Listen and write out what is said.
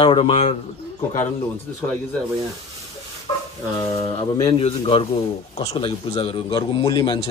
चारवटा मारको कारणले हुन्छ। त्यसको लागि चाहिँ अब यहाँ अब मेन यो चाहिँ घरको कसको लागि पूजा गरेको, घरको मुली मान्छे।